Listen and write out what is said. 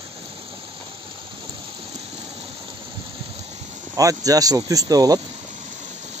Ач жашыл түстө болот.